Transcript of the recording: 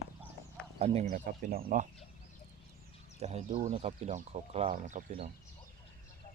อันหนึ่งนะครับพี่น้องเนาะ จะให้ดูนะครับพี่น้องคร่าวๆนะครับพี่น้อง